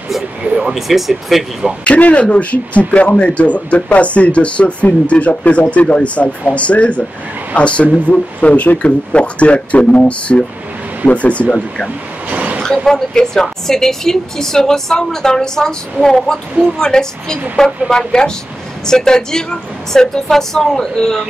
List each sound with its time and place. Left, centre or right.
0.4 s a sound: centre
0.7 s speech: centre
1.9 s speech: left
12.3 s vehicle: right
12.6 s a woman's voice: centre